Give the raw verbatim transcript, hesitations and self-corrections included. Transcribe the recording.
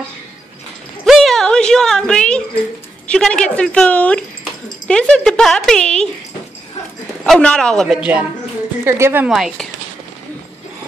Leo, is you hungry? Is you gonna get some food? This is the puppy. Oh, not all of it, Jen. Here, give him like.